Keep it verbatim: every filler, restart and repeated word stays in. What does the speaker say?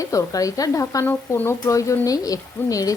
তরকারিটা ঢাকানোর কোনো প্রয়োজন নেই, একটু নেড়ে।